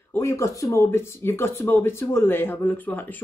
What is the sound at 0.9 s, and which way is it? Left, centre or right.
Speech, left.